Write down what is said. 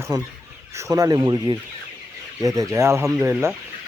এখন সোনালী মুরগির ইয়েতে যায় আলহামদুলিল্লাহ।